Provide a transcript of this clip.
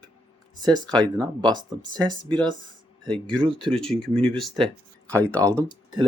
Ses kaydına bastım. Ses biraz gürültülü çünkü minibüste kayıt aldım.